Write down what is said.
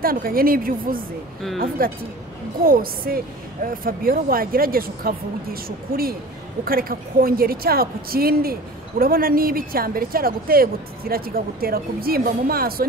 Itandukanye n'ibyo uvuze, avuga ati rwose Fabiola, wagerageje ukavugisha ukuri, ukareka kongera icyaha ku kindi. Urabona niba icya mbere cyaraguteye gutitira, kikagutera kubyimba mu maso.